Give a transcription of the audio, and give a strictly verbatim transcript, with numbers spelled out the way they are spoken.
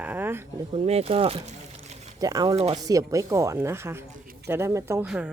เดี๋ยวคุณแม่ก็ จะเอาหลอดเสียบไว้ก่อนนะคะ จะได้ไม่ต้องหา